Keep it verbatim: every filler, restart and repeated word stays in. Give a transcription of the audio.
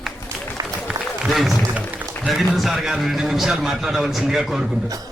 జై శ్రీరామ్. రవీంద్ర సార్ గారు రెండు నిమిషాలు మాట్లాడవలసిందిగా కోరుకుంటున్నాను.